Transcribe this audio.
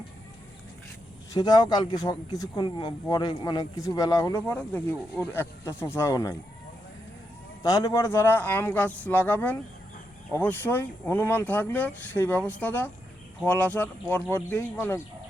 সেটাও কালকে কিছুক্ষণ পরে, মানে কিছু বেলা হলে পরে দেখি ওর একটা চোঁচাও নাই। তাহলে পরে যারা আম গাছ লাগাবেন অবশ্যই হনুমান থাকলে সেই ব্যবস্থাটা ফল আসার পর পর দিয়েই মানে।